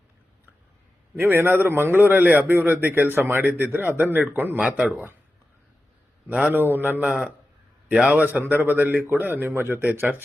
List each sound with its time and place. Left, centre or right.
1.1 s a man's voice: right
6.2 s a man's voice: right